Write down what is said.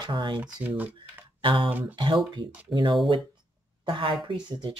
Trying to help you, you know, with the High Priestess. They're